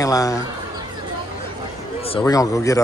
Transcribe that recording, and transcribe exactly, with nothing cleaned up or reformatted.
Line. So we're gonna go get